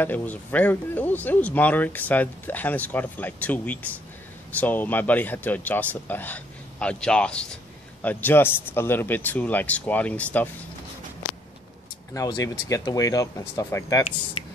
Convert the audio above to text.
It was moderate because I haven't squatted for like 2 weeks. So my body had to adjust a little bit to like squatting stuff. And I was able to get the weight up and stuff like that.